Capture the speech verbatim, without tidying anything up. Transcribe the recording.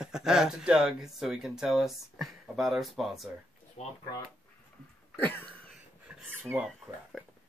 Now to Doug, so he can tell us about our sponsor. Swamp Croc. Swamp Croc.